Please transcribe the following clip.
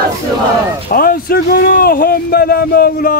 Hansı گروهون بئله مولا؟